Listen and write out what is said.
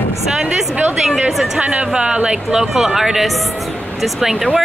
So in this building, there's a ton of like local artists displaying their work.